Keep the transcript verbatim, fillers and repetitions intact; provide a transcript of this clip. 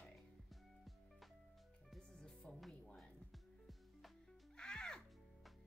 Okay, this is a foamy one. Ah!